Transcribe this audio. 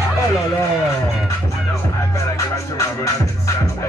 Oh là là.